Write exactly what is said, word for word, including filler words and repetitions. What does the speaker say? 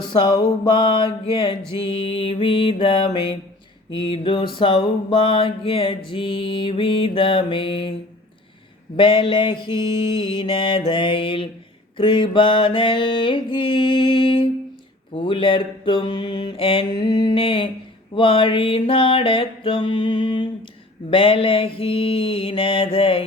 സൗഭാഗ്യ ജീവിതമേ, ഇതു സൗഭാഗ്യ ജീവിതമേ. ബലഹീനതയിൽ കൃപ നൽകി പുലർത്തും എന്നെ വഴി നടത്തും. ബലഹീനത.